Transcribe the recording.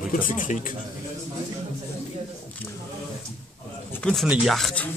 Ich bin für Krieg. Ich bin für eine Yacht.